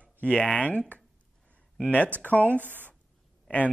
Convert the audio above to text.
Yang, netconf, and